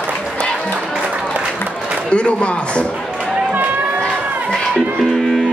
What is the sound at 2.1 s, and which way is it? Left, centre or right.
Speech, left.